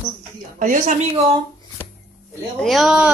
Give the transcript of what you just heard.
Adiós, amigo. Adiós.